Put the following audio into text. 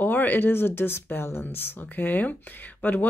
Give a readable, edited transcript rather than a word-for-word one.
Or it is a disbalance, okay? But what